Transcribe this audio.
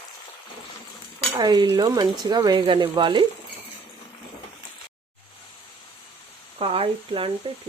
ఆయిల్లో మంచిగా వేగనివ్వాలి. కాయ ఇట్లా అంటే ఇట్లా.